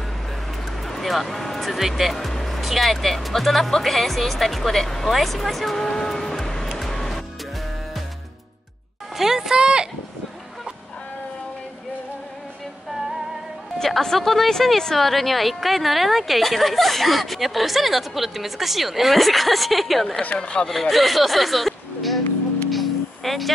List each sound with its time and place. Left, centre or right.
0.8 s speech: centre
2.1 s speech: centre
6.8 s music: centre
9.1 s speech: centre
9.6 s speech: right
13.7 s speech: centre
20.3 s speech: left
20.6 s speech: centre
22.7 s music: centre